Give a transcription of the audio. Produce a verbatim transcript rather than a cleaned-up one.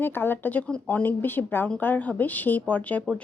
কালারটা যখন অনেক বেশি ব্রাউন কালার হবে সেই পর্যায় পর্যন্ত।